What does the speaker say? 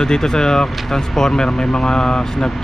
Dito sa transformer may mga snag.